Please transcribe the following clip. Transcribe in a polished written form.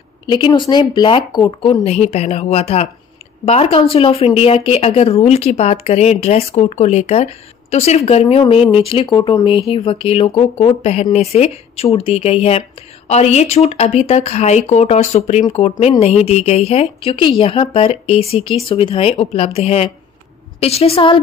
लेकिन उसने black coat को नहीं पहना हुआ था। Bar council of India के अगर रूल की बात करें ड्रेस कोड को लेकर, तो सिर्फ गर्मियों में निचली कोर्टों में ही वकीलों को कोट पहनने से छूट दी गई है और ये छूट अभी तक हाई कोर्ट और सुप्रीम कोर्ट में नहीं दी गई है, क्योंकि यहाँ पर एसी की सुविधाएं उपलब्ध हैं। पिछले साल।